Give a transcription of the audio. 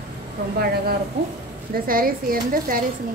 ரொம்ப அழகாக இருக்கும். இந்த சாரீஸ் எந்த சாரீஸ்.